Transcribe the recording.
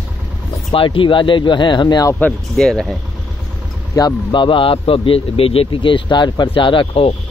Party वाले जो हैं हमें ऑफर दे रहे हैं, क्या बाबा आप तो बीजेपी के स्टार प्रचारक हो।